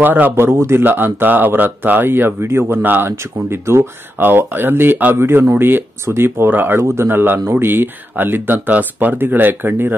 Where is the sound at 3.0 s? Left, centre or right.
Right.